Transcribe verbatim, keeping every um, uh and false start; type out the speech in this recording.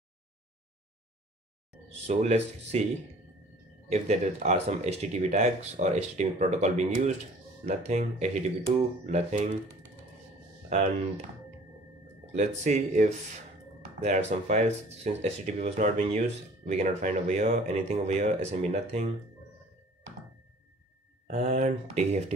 So let's see if there are some H T T P tags or H T T P protocol being used. Nothing. H T T P two, nothing. And let's see if there are some files. Since H T T P was not being used, we cannot find over here anything over here. S M B, nothing. And T F T